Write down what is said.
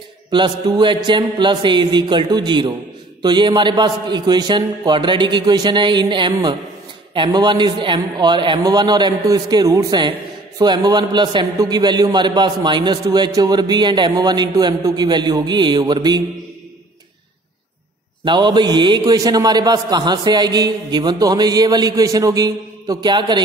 Plus 2hm plus a is equal to 0। तो ये हमारे पास equation quadratic equation है। In m, m1 is m और m1 और m2 इसके रूट्स हैं। सो m1 plus m2 की वैल्यू हमारे पास -2h over b and m1 into m2 की वैल्यू होगी a over b। Now अब ये इक्वेशन हमारे पास कहां से आएगी? गिवन तो हमें ये वाली इक्वेशन होगी, तो क्या करेंगे?